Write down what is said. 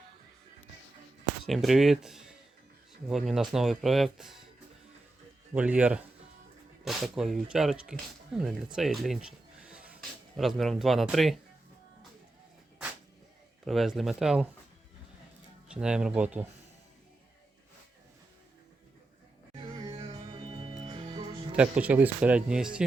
Всім привіт! Сьогодні у нас новий проект. Вольєр для такої вівчарочки. Ну, не для цієї, для іншої. Розміром 2 на 3. Привезли метал. Починаємо роботу. Так, почали з передньої стінки.